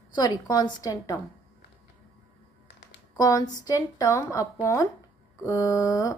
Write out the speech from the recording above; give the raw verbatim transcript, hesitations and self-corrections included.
Sorry, constant term, constant term upon.